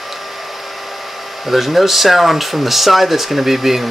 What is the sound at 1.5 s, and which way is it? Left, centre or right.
Speech, centre.